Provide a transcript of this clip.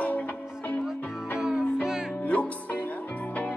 Люкс?